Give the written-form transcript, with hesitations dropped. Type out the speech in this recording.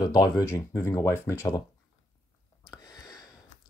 Diverging, moving away from each other.